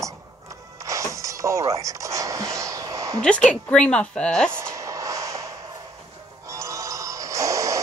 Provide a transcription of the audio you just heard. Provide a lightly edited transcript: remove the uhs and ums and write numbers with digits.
All right. We'll just get Grima first.